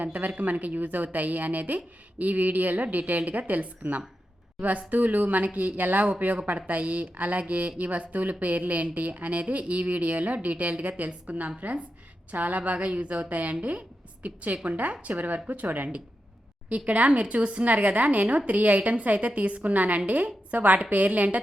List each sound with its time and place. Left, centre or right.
0.0 s a woman's voice: right